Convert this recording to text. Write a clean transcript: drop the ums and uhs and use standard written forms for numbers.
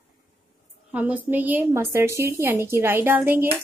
हम उसमें ये मस्टर्ड सीड यानी कि राई डाल देंगे।